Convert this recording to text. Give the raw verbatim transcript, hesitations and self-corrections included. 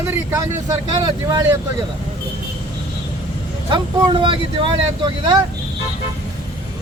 ಅಂದ್ರೆ ಈ ಕಾಂಗ್ರೆಸ್ ಸರ್ಕಾರ ದಿವಾಳಿ ಎತ್ತೋಗ್ಯದ, ಸಂಪೂರ್ಣವಾಗಿ ದಿವಾಳಿ ಎತ್ತೋಗಿದೆ.